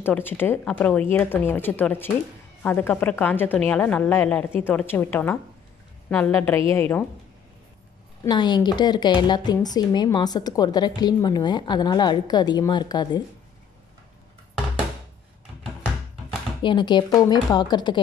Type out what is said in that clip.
தொடச்சிட்டு அப்புறம் ஒரு ஈர துணியை வச்சு தொடச்சி அதுக்கப்புறம் காஞ்ச துணியால் நல்லா எல்லா இடத்தையும் தொடச்சி விட்டோன்னா நல்லா ட்ரை ஆகிடும். நான் என்கிட்ட இருக்க எல்லா திங்ஸையுமே மாதத்துக்கு ஒரு தடவை க்ளீன் பண்ணுவேன். அதனால் அழுக்கு அதிகமாக இருக்காது. எனக்கு எப்போவுமே பார்க்குறதுக்கு.